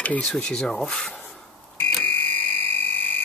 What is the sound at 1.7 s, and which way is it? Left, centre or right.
Fire alarm, left.